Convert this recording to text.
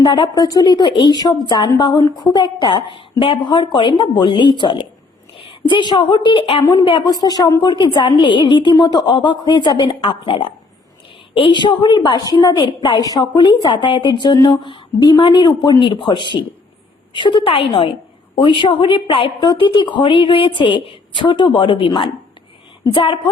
দ্বারা প্রচলিত এইসব যানবাহন খুব একটা ব্যবহার করেন না বললেই চলে। যে শহরটির এমন ব্যবস্থা সম্পর্কে জানলে রীতিমতো অবাক হয়ে যাবেন আপনারা। এই শহরের বাসিন্দাদের প্রায় সকলেই যাতায়াতের জন্য বিমানের উপর নির্ভরশীল। শুধু তাই নয়, ওই শহরের প্রায় প্রতিটি ঘরেই রয়েছে ছোট বড় বিমান, যার ফলে।